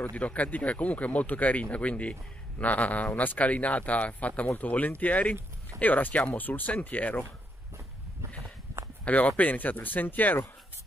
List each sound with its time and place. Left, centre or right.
0.1 s speech: left
9.0 s speech: left